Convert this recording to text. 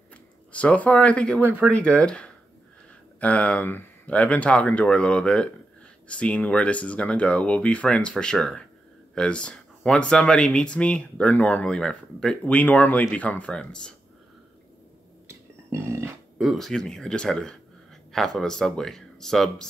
So far, I think it went pretty good. I've been talking to her a little bit, seeing where this is going to go. We'll be friends for sure. Because once somebody meets me, they're normally my friend. We normally become friends. Ooh, excuse me. I just had a half of a Subway. Sub.